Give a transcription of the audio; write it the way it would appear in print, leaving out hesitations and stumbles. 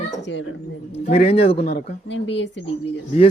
వచ్చి చేరడం జరిగింది. మీరు ఏం చదువుకున్నారక్క? నేను బీఎస్సీ డిగ్రీ.